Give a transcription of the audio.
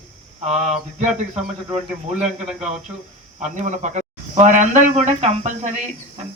ఆ విద్యార్థికి సంబంధించినటువంటి మూల్యాంకనం కావచ్చు, అన్నీ మన పక్కన. వారందరూ కూడా కంపల్సరీ.